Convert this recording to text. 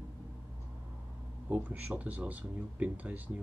OpenShot is also new, Pinta is new,